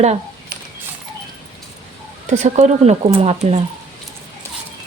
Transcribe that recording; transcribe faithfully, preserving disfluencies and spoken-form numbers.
तसं करूक नको मग आपणा.